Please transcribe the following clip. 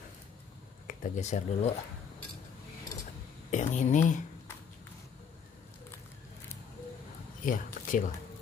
Kita geser dulu. Yang ini ya kecil.